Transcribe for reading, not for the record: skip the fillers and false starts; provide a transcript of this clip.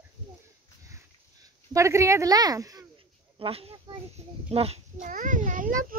படுக்கிறியா இதுல? வா வா.